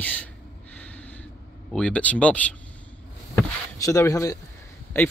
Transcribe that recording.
All your bits and bobs. So there we have it.